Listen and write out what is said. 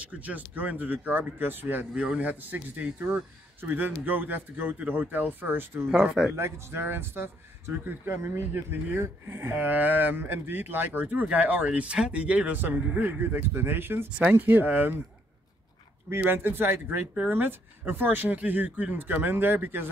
Could just go into the car because we only had a 6-day tour, so we didn't have to go to the hotel first to drop the luggage there and stuff. So we could come immediately here. Indeed, like our tour guide already said, he gave us some really good explanations. Thank you. We went inside the Great Pyramid. Unfortunately, he couldn't come in there because